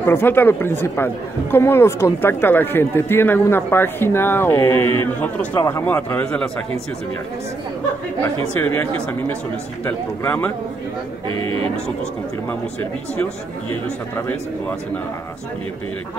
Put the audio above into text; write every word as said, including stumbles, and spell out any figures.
Pero falta lo principal. ¿Cómo los contacta la gente? ¿Tienen alguna página o...? Eh, nosotros trabajamos a través de las agencias de viajes. La agencia de viajes a mí me solicita el programa, eh, nosotros confirmamos servicios y ellos a través lo hacen a, a su cliente directo.